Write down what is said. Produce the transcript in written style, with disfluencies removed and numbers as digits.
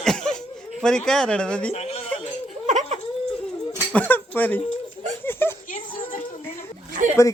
परी काय रडत होती? परी, परी.